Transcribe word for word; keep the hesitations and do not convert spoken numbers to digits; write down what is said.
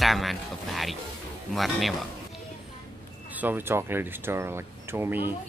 सामानको भारी मर्ने भयो। सबै chocolate store like Tommy.